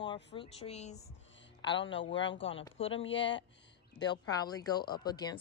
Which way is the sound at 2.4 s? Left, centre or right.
Centre.